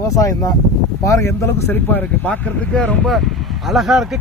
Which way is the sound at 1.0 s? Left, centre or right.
Left.